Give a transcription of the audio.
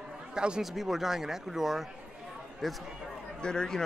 Thousands of people are dying in Ecuador that are,